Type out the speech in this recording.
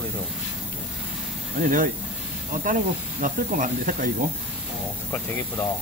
그래서. 아니, 내가, 다른 거, 나 쓸 거 많은데, 색깔 이거. 색깔 되게 예쁘다.